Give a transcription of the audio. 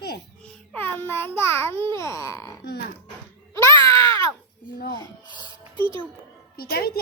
না। নো। পিটাবি।